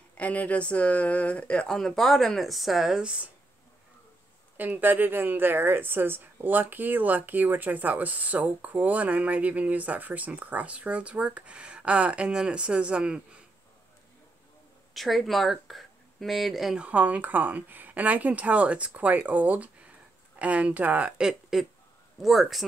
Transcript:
And it is on the bottom it says, embedded in there, it says Lucky Lucky, which I thought was so cool, and I might even use that for some Crossroads work. And then it says, trademark made in Hong Kong. And I can tell it's quite old, and it works.